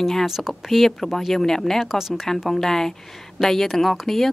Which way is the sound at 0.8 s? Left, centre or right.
Centre.